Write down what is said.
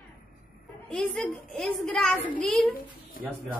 Is grass green? Yes, grass.